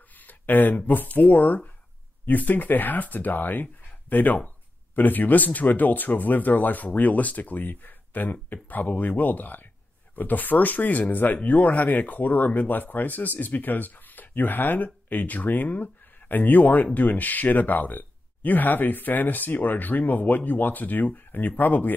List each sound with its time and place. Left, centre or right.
0.3 s speech: left